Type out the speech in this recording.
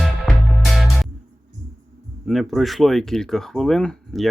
Не пройшло і кілька хвилин, як